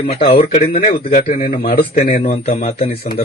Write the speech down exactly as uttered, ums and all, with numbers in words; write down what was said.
ಮಠ ಅವ್ರ ಕಡೆಯಿಂದನೇ ಉದ್ಘಾಟನೆಯನ್ನು ಮಾಡಿಸ್ತೇನೆ ಅನ್ನುವಂತ ಮಾತನ್ನ ಈ ಸಂದರ್ಭ.